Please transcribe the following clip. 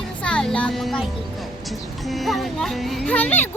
സാവില്ല, അമ്മ കഴുകിക്കോ.